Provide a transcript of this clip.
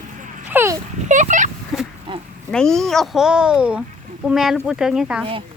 นี่โอ้โห ปูแม่หรือปูเทิงเนี่ยสาว แม่